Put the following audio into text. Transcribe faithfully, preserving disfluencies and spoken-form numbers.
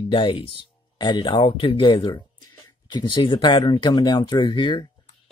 Days. Added all together. But you can see the pattern coming down through here.